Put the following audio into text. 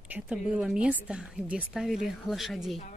Это было место, где ставили лошадей.